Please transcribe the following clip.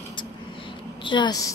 Just.